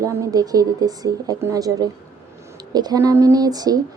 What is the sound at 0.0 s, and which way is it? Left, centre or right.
A woman's voice, centre.